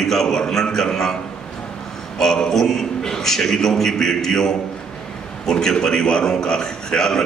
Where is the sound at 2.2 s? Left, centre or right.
Centre.